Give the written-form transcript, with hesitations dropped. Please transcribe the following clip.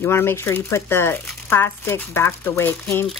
You want to make sure you put the plastic back the way it came.